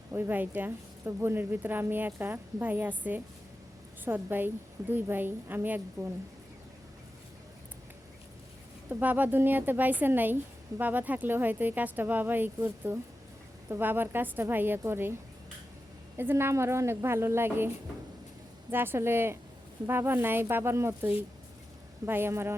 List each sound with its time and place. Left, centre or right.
0.1 s speech: right
8.9 s speech: right
16.1 s a woman's voice: right
18.7 s a woman's voice: right